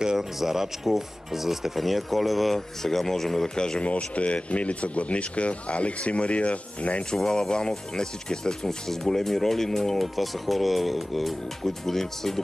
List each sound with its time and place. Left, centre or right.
0.0 s speech: centre
3.5 s speech: centre
3.8 s speech: left
7.2 s speech: centre